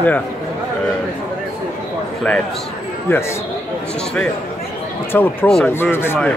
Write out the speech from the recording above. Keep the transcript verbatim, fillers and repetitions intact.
Yeah. Uh, plebs. Yes. It's a sphere. The teleproles. It's like moving like.